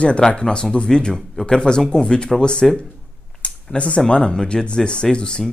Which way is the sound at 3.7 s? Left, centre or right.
Left.